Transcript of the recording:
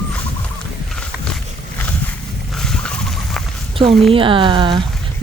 ช่วงนี้